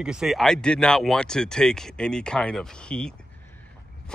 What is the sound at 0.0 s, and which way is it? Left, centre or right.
Speech, centre.